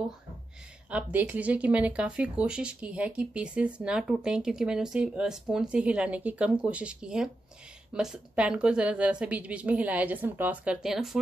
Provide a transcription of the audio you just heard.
आप देख लीजिए कि मैंने काफ़ी कोशिश की है कि पीसेस ना टूटें, क्योंकि मैंने उसे स्पून से हिलाने की कम कोशिश की है। बस पैन को ज़रा ज़रा सा बीच बीच में हिलाया, जैसे हम टॉस करते हैं ना। फुल।